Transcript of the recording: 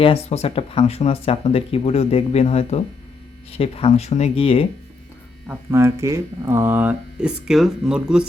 Transpose একটা function আছে, আপনাদের কিবোর্ডেও দেখবেন হয়তো। সেই ফাংশনে গিয়ে আপনাকে স্কেল নোটগুলো।